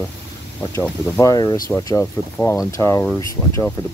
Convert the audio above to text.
Watch out for the virus, watch out for the fallen towers, watch out for the